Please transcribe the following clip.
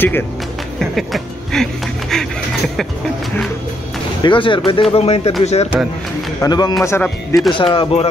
Chicken. Ikaw sir, pwede ka bang ma-interview sir? Ano bang masarap dito sa Bora?